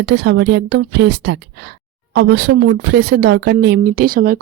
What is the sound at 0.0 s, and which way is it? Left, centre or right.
A woman's voice, right.